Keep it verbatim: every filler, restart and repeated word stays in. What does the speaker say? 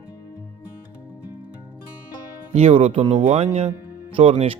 Євротонування, чорний.